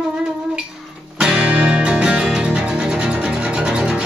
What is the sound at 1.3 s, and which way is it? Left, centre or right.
Music, right.